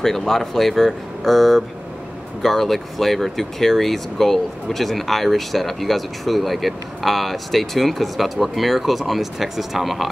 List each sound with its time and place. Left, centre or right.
0.0 s speech: centre